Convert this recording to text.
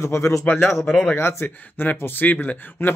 Dopo averlo sbagliato, però ragazzi, non è possibile. Una